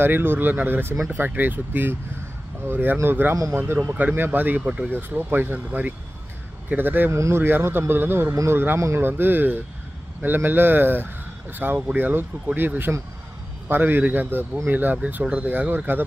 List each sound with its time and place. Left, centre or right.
0.0 s speech: right
7.1 s speech: right
8.7 s a man's voice: right
9.0 s speech: right